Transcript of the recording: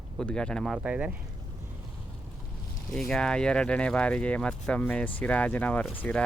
ಉದ್ಘಾಟನೆ ಮಾಡ್ತಾ ಇದ್ದಾರೆ. ಈಗ ಎರಡನೇ ಬಾರಿಗೆ ಮತ್ತೊಮ್ಮೆ ಸಿರಾಜ್ನವರು.